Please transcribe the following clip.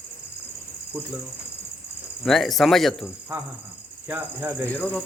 कुठलं? नाही, समाजातून. हां हां हां ह्या ह्या गैरवत.